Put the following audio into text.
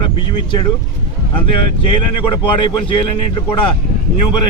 బియ్యం ఇచ్చాడు. అంతే జైలన్నీ కూడా పాడైపోయిన జైలన్నింటిని కూడా న్యూమర్.